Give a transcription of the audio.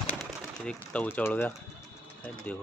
ये देख, कुत्ता ऊंचा उड़ गया। देखो।